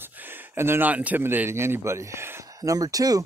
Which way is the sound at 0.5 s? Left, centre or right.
Right.